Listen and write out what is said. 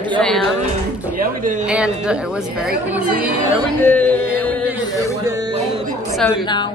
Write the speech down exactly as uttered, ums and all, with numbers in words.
Exam. Yeah, we did. And it was very easy. Yeah, we did. Yeah, we did. So now.